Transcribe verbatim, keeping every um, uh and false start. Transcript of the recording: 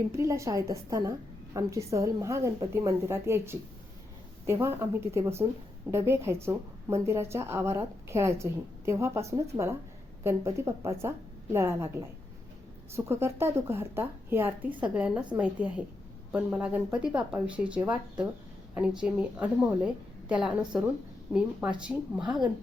पिंपरीला शाळेत असताना आमची सहल महागणपती मंदिरात यायची, तेव्हा आम्ही तिथे बसून डबे खायचो, मंदिराच्या आवारात खेळायचोही. तेव्हापासूनच मला गणपती बाप्पाचा लळा लागला आहे. सुखकर्ता दुःखहर्ता ही आरती सगळ्यांनाच माहिती आहे, पण मला गणपती बाप्पाविषयी जे वाटतं आणि जे मी अनुभवलं आहे त्याला अनुसरून मी माझी महागणपती.